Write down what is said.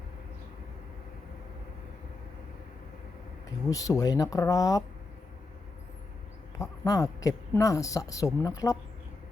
ผิวสวยนะครับ พระหน้าเก็บหน้าสะสมนะครับ